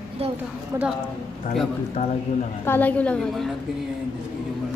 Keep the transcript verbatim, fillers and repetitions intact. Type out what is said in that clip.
बताओ बताओ बताओ। ताला ताला क्यों लगा? ताला क्यों लगा? मन्नत के लिए जिसकी जो।